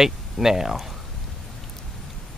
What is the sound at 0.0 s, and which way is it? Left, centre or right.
Speech, centre.